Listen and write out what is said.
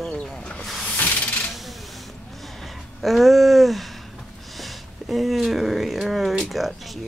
We got here.